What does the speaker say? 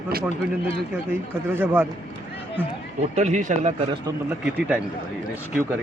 पण कॉन्फिडन्स देतो की आता ही खतऱ्याच्या बाहेर. टोटल ही सगळा करस्तोन तुम्हाला किती टाइम गेला रेस्क्यू करे?